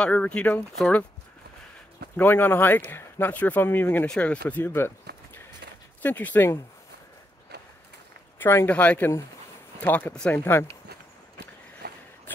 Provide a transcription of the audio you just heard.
River Quito, sort of. Going on a hike. Not sure if I'm even going to share this with you, but it's interesting trying to hike and talk at the same time.